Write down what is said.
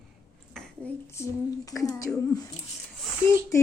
Kızım. Kızım. Bitti.